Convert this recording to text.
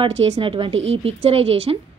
చేసినటువంటి ఈ పిక్చరైజేషన్.